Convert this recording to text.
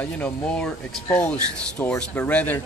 more exposed stores, but rather